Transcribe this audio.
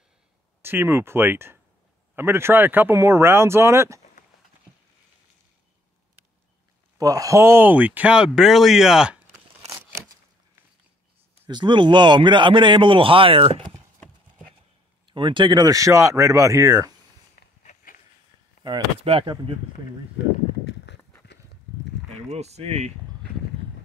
Temu plate. I'm gonna try a couple more rounds on it. But holy cow, it barely, it's a little low. I'm gonna aim a little higher. We're gonna take another shot right about here. All right, let's back up and get this thing reset. And we'll see.